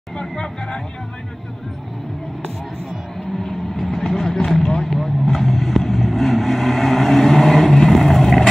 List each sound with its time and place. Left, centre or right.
0.2 s speech: left
3.7 s vehicle: centre